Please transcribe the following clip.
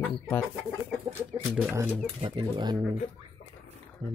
Empat indukan.